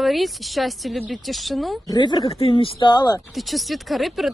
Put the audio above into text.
Говорить, счастье любит тишину. Рэпер, как ты и мечтала. Ты чё, Светка, рэпера?